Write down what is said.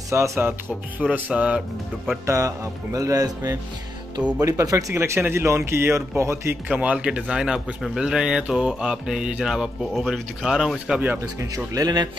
साथ साथ खूबसूरत सा दुपट्टा आपको मिल रहा है इसमें। तो बड़ी परफेक्ट सी कलेक्शन है जी लॉन की ये, और बहुत ही कमाल के डिज़ाइन आपको इसमें मिल रहे हैं। तो आपने ये जनाब आपको ओवरव्यू दिखा रहा हूँ, इसका भी आपने स्क्रीनशॉट ले लेना है।